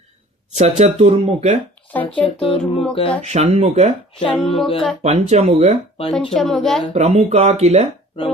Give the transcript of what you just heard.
Sachaturmukha Sachaturmukha Shanmukha Shanmukha Panchamukha Panchamukha Pramukakila.